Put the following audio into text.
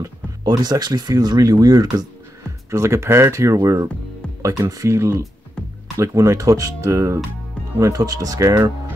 Oh, this actually feels really weird because there's like a part here where I can feel like when I touch the scar.